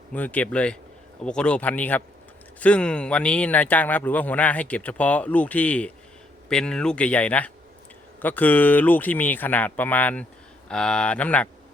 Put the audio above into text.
มือเก็บเลยอะโวคาโดพันธุ์นี้ครับ ซึ่งวันนี้นายจ้างนะครับหรือว่าหัวหน้าให้เก็บเฉพาะลูกที่ เป็นลูกใหญ่ๆนะ ก็คือลูกที่มีขนาดประมาณ น้ำหนัก